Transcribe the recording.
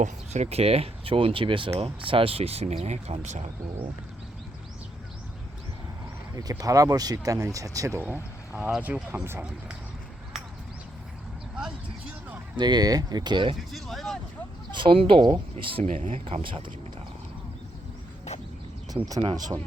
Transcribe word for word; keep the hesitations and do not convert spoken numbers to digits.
저렇게 좋은 집에서 살 수 있음에 감사하고 이렇게 바라볼 수 있다는 자체도 아주 감사합니다. 내게 이렇게 손도 있음에 감사드립니다. 튼튼한 손.